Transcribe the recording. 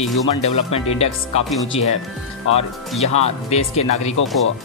Human development index काफ़ी ऊंची है और यहाँ देश के नागरिकों को।